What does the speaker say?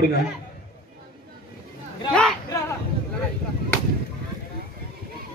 கொடுங்க.